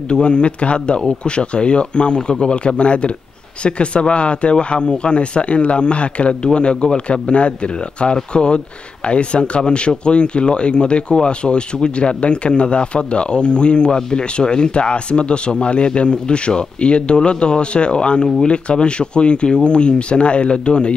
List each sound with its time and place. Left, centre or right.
0.1 s speech: left